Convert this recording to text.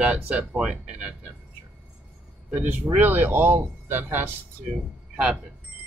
That set point and that temperature. That is really all that has to happen.